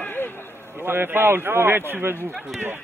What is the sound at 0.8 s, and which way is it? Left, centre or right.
A man's voice, right.